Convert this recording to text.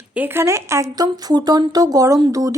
এখানে একদম ফুটন্ত গরম দুধ।